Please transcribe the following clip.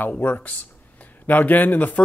How it works. Now again, in the first